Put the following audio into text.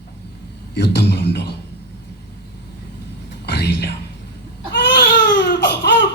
യുദ്ധങ്ങളുണ്ടോ? അറിയില്ല.